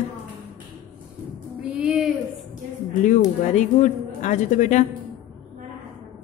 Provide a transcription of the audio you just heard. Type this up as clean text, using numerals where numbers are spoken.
Blue. Blue, very good. આ જો તો બેટા.